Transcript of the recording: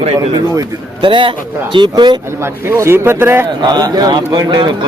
എത്ര ചീപ്പ്? ചീപ്പ് എത്ര?